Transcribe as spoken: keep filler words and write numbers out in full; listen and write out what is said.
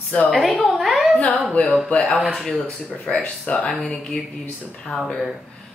So it ain't gonna last? No, it will, but I want you to look super fresh. So I'm gonna give you some powder.